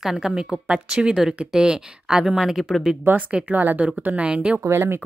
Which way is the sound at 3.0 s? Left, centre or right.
Right.